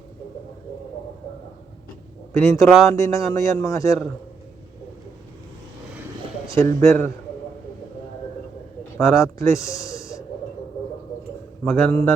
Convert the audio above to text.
Pininturahan din ng ano yan mga sir, silver, para at least maganda.